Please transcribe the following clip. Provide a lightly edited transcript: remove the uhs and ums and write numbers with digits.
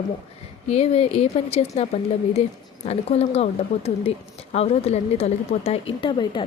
ఏ పని చేసినా పనుల మీదే అనుకూలంగా ఉండబోతుంది. అవరోధాలన్నీ తొలగిపోతాయి. ఇంట బయట.